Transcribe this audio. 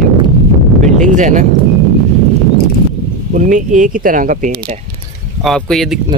Buildings है ना, उनमें एक ही तरह का पेंट है। आपको ये।